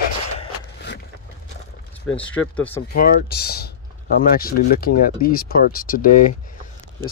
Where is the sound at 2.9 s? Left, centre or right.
Left.